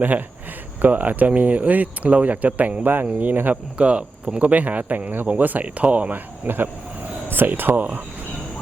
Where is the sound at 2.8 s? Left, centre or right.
Right.